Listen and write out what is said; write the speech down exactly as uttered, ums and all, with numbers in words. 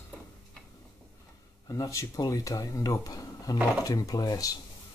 And that's your pulley tightened up and locked in place.